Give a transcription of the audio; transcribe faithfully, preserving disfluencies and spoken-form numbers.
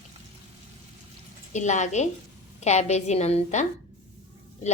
ఇలాగే క్యాబేజీనంతా. ఇలా.